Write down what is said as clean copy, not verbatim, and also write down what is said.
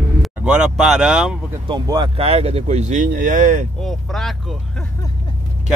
Agora paramos porque tombou a carga de coisinha. E aí? Ô, fraco!